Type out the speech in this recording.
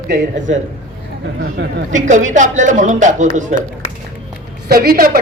गैरहजर. ती कविता आपल्याला म्हणून दाखवतो सर. सविता.